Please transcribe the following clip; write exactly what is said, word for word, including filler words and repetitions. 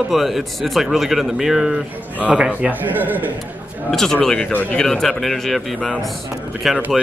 But it's it's like really good in the mirror. Uh, Okay, yeah. It's just a really good card. You get to untap an energy after you bounce. The counterplay.